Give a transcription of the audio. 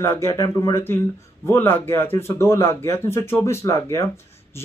लग गया, attempt to murder 3 वो लग गया, 302 लग गया, 324 लग गया।